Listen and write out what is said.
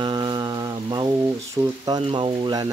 Sultan Maulana.